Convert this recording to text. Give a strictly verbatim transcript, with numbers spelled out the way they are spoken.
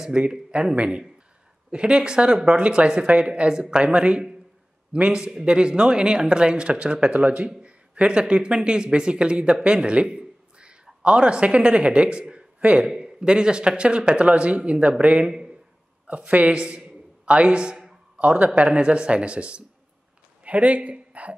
Bleed and many. Headaches are broadly classified as primary, means there is no any underlying structural pathology, where the treatment is basically the pain relief, or a secondary headaches where there is a structural pathology in the brain, face, eyes or the paranasal sinuses. Headache.